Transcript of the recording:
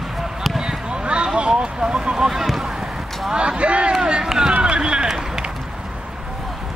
Tak jest!